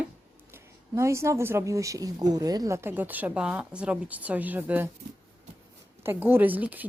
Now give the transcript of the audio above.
No i znowu zrobiły się ich góry, dlatego trzeba zrobić coś, żeby te góry zlikwidować.